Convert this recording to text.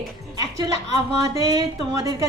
Actually আমাদের তোমাদের কাছে।